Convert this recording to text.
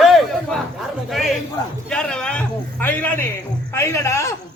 யார் அவன்? ஐரானி ஐரடா.